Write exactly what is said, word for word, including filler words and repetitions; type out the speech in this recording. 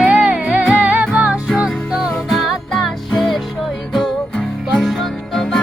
বসন্ত বাতাসে সইগ বসন্ত।